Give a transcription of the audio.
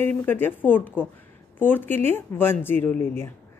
में कर दिया फोर्थ को, फोर्थ के लिए 1 0 ले लिया।